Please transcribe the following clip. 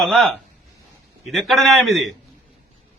ఇది ఎక్కడ న్యాయం ఇది?